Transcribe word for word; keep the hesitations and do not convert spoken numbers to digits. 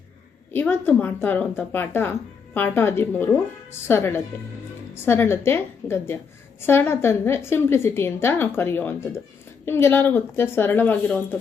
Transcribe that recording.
ಇವತ್ತು ಮಾಡ್ತಾ ಇರುವಂಥ ಪಾಠ ಪಾಠ ಹದಿಮೂರು, ಸರಳತೆ. ಸರಳತೆ ಗದ್ಯ. ಸರಳತೆ ಅಂದರೆ ಸಿಂಪ್ಲಿಸಿಟಿ ಅಂತ ನಾವು ಕರೆಯುವಂಥದ್ದು. ನಿಮಗೆಲ್ಲರೂ ಗೊತ್ತಿದೆ, ಸರಳವಾಗಿರುವಂಥ.